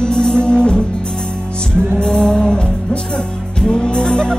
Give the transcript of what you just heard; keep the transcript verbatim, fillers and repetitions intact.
Squad.